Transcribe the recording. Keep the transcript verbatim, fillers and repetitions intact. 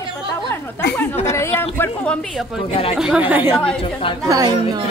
Está bueno, está bueno que le digan puerco bombillo porque no estaba diciendo nada. Ay, no.